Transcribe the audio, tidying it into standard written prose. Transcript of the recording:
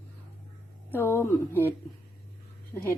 ต้มเห็ด เห็ด